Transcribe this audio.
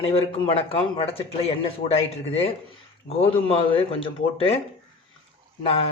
அனைவருக்கும் வணக்கம். வடச்சட்டில் எண்ணெய் சூடாகிட்டு இருக்குது. கோதுமை மாவு கொஞ்சம் போட்டு நான்.